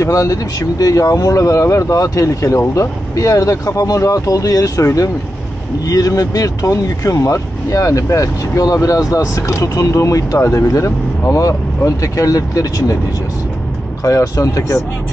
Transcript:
Falan dedim. Şimdi yağmurla beraber daha tehlikeli oldu. Bir yerde kafamın rahat olduğu yeri söyleyeyim. 21 ton yüküm var. Yani belki yola biraz daha sıkı tutunduğumu iddia edebilirim. Ama ön tekerlekler için ne diyeceğiz? Kayarsa ön teker.